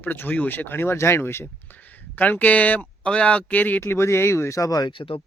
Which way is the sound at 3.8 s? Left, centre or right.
Left.